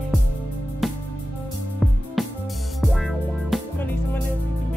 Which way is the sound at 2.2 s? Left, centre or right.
Centre.